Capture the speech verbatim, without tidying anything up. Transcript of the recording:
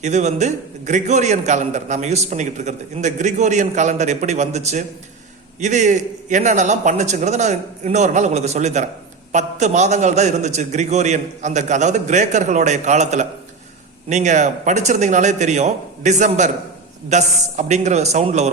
இது வந்து Gregorian calendar நம்ம யூஸ் பண்ணிக்கிட்டு இருக்கிறது. இந்த கிரிகோரியன் காலண்டர் எப்படி வந்துச்சு, இது என்னென்னலாம் பண்ணுச்சுங்கிறத நான் இன்னொரு நாள் உங்களுக்கு சொல்லித்தரேன். பத்து மாதங்கள் தான் இருந்துச்சு கிரிகோரியன் அந்த, அதாவது கிரேக்கர்களுடைய காலத்துல. நீங்க படிச்சிருந்தீங்கனாலே தெரியும், டிசம்பர் தஸ் அப்படிங்கிற சவுண்ட்ல வரும்.